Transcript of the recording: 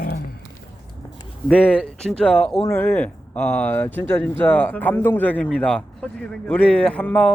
네, 진짜 오늘 진짜 감동적입니다. 우리 한마음.